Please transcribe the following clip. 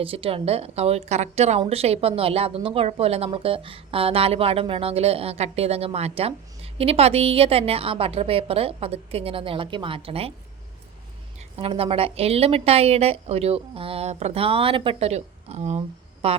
വെച്ചിട്ടുണ്ട്. Correct round ഷേപ്പൊന്നുമല്ല, അതൊന്നും കുഴപ്പമില്ല. നമുക്ക് നാല് പാടും വേണമെങ്കിൽ കട്ട് ചെയ്തങ്ങ് മാറ്റാം. ഇനി പതിയെ തന്നെ ആ ബട്ടർ പേപ്പർ പതുക്കെ ഇങ്ങനെ ഒന്ന് ഇളക്കി മാറ്റണേ. അങ്ങനെ നമ്മുടെ എള്ളുമിഠായിയുടെ ഒരു പ്രധാനപ്പെട്ടൊരു.